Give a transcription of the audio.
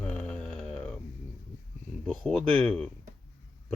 Доходи.